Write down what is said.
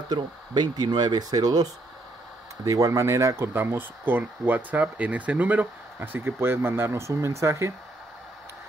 2902. De igual manera contamos con WhatsApp en ese número, así que puedes mandarnos un mensaje.